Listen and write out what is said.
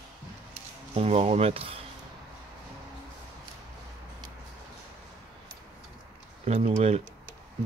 On va remettre la nouvelle.